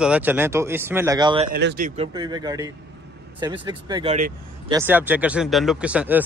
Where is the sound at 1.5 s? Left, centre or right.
Right.